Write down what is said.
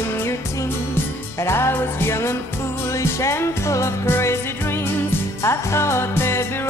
In your teens, but I was young and foolish and full of crazy dreams. I thought they'd be